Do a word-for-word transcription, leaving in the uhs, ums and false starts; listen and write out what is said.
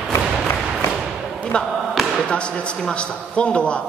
今ベタ足でつきました。今度は。